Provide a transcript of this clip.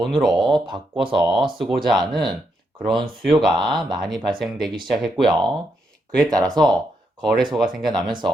돈으로 바꿔서 쓰고자 하는 그런 수요가 많이 발생되기 시작했고요. 그에 따라서 거래소가 생겨나면서.